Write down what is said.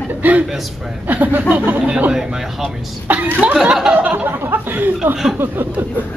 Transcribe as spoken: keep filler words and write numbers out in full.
My best friend in L A, my homies.